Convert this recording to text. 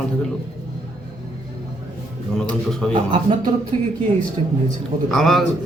থেকে লোক, জনগণ তো সবই আমার। আপনার তরফ থেকে কি স্টেপ নিয়েছেন, পদক্ষেপ আমার নিয়েছেন?